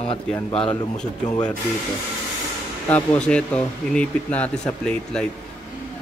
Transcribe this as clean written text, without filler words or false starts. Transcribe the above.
Angat yan para lumusot yung wire dito. Tapos ito, inipit natin sa plate light.